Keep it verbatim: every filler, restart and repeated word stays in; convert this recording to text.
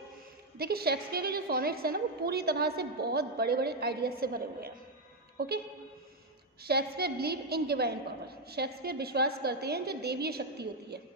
देखिए, शेक्सपियर के जो सोनेट्स हैं ना, वो पूरी तरह से बहुत बड़े बड़े आइडियाज से भरे हुए हैं। Okay, Shakespeare believe in divine power. Shakespeare विश्वास करते हैं जो देवीय शक्ति होती है।